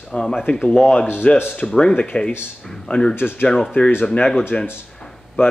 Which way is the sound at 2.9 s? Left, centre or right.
Left.